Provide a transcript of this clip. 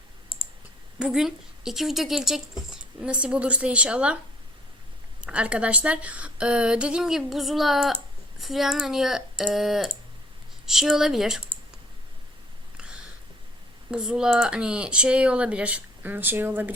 Bugün iki video gelecek nasip olursa inşallah. Arkadaşlar, dediğim gibi bu Zula falan hani şey olabilir. Bu Zula hani şey olabilir. Şey olabilir.